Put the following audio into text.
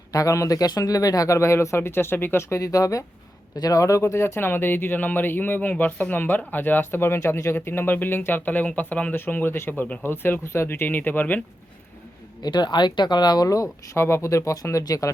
ঢাকার মধ্যে cash on delivery, ঢাকার বাইরে হলো সার্ভিস চার্জটা বিকাশ করে দিতে হবে। তো যারা অর্ডার করতে যাচ্ছেন, আমাদের এই দুইটা নাম্বারে ইমো এবং হোয়াটসঅ্যাপ নাম্বার। আর যারা আসতে পারবেন, চাঁদনি চকের 3 নম্বর বিল্ডিং, চারতলা এবং পাঁচতলা আমাদের শোরুমগুলোতে এসে পারবেন। হোলসেল খুচরা দুইটাই নিতে পারবেন। এটার আরেকটা কালার হলো সব আপুদের পছন্দের যে কালার।